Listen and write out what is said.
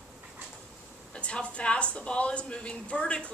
That's how fast the ball is moving vertically.